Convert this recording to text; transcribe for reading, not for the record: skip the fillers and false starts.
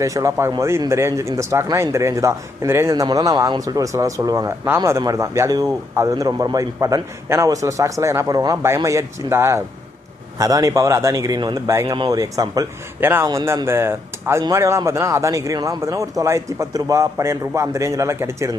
ரேஷியோலாம் பார்க்கும்போது இந்த ரேஞ்ச், இந்த ஸ்டாக்னா இந்த ரேஞ்ச் தான், இந்த ரேஞ்ச் இருந்தால் மட்டும் தான் நான் வாங்கணும்னு சொல்லிட்டு ஒரு சிலர் சொல்லுவாங்க. நாமும் அது மாதிரி தான். வேல்யூ அது வந்து ரொம்ப ரொம்ப இம்பார்ட்டன்ட். ஏன்னா ஒரு சில ஸ்டாக்ஸ்லாம் என்ன பண்ணுவாங்கன்னா பயமாக ஏறிச்சு. இந்த அதானி பவர், அதானி கிரீன் வந்து பயங்கரமான ஒரு எக்ஸாம்பிள். ஏன்னா அவங்க வந்து அந்த அதுக்கு முன்னாடியெல்லாம் பார்த்தீங்கன்னா அதானி கிரீன்லாம் பார்த்தீங்கன்னா ஒரு 910 ரூபா, 12 ரூபா அந்த ரேஞ்சிலலாம் கிடச்சிருந்து.